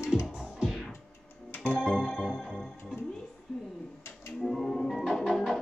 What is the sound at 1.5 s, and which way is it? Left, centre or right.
Music, left.